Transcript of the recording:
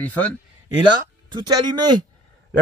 Téléphone. Et là, tout est allumé.